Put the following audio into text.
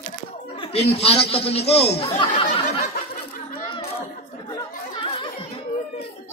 Pin pharak ta puni ko.